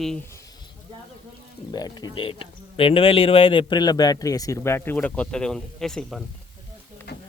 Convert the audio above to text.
Battery date 2025 ఏప్రిల్లో battery వేసిరు. Battery కూడా కొత్తదే ఉంది. వేసి బంద్.